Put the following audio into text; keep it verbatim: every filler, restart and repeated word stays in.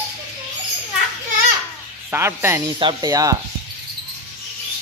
சாப்பிட்டேன், நீ சாப்பிட்டியா?